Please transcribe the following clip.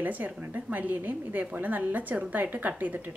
ചേർക്കുന്നുണ്ട്. മല്ലിയിലയും ഇതേപോലെ നല്ല ചെറുതായിട്ട് കട്ട് ചെയ്തിട്ടുണ്ട്.